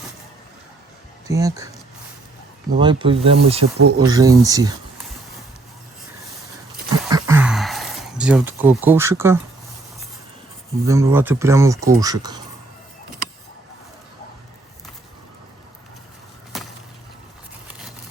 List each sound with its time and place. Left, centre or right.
1.3 s speech: centre
2.7 s speech: centre
3.8 s speech: right
4.0 s speech: centre
7.1 s a sound: centre
10.8 s speech: centre
17.7 s vehicle: centre